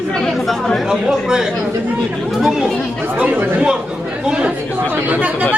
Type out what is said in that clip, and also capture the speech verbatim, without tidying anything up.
Дамо проект. Кому? Кому? Можна. Кому?